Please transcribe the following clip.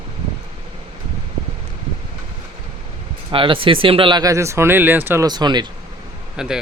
আর এটা সিসিএমটা লাগাইছে সনির, লেন্সটা হলো সনির। হ্যাঁ।